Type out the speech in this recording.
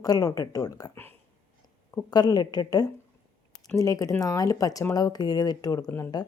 കുക്കറിലോട്ട് ഇട്ട് കൊടുക്കാം. കുക്കറിലിട്ടിട്ട് ഇതിലേക്കൊരു 4 പച്ചമുളക് കീറിയത് ഇട്ട് കൊടുക്കുന്നുണ്ട്.